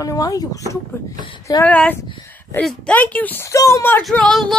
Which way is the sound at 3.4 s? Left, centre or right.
Left.